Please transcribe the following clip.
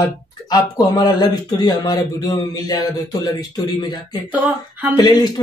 आपको हमारा love story हमारा वीडियो में मिल जाएगा दोस्तों। लव स्टोरी में जाके तो हम प्लेलिस्ट।